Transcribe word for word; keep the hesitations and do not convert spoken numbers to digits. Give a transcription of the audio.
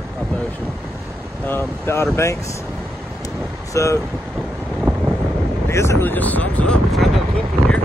Not the ocean. Um, the Outer Banks. So I guess it really just sums it up. We're trying to do a quick one here.